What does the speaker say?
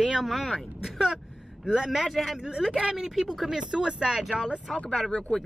Damn mind. Imagine, look at how many people commit suicide, y'all. Let's talk about it real quick.